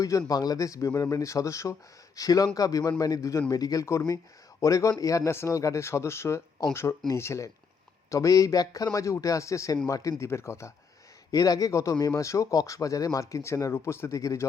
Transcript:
জন বাংলাদেশ বিমান বাহিনীর সদস্য, শ্রীলঙ্কা বিমান বাহিনীর দুজন মেডিকেল কর্মী, ওরেগন এয়ার ন্যাশনাল গার্ডের সদস্য অংশ নিয়েছিলেন। তবে এই ব্যাখ্যার মাঝে উঠে আসছে সেন্ট মার্টিন দ্বীপের কথা। এর আগে গত মে মাসেও কক্সবাজারে মার্কিন সেনার উপস্থিতি ঘিরে।